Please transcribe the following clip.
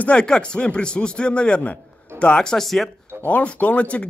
Знаю как, своим присутствием, наверное. Так, сосед, он в комнате.